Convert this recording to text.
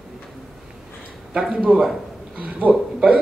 Так не бывает. Вот, и поэтому.